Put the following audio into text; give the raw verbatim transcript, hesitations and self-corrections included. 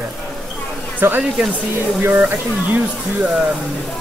So as you can see, we are actually used to um,